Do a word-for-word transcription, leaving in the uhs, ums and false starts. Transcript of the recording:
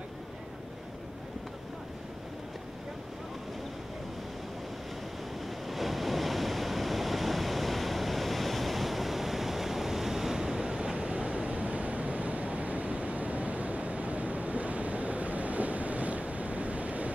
(no speech)